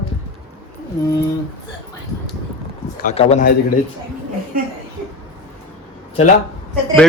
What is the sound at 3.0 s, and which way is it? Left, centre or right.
Speech, left.